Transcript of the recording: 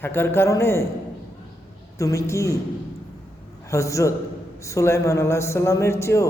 থাকার কারণে তুমি কি হজরত সুলাইমান আলাইহিস সালামের চেয়েও?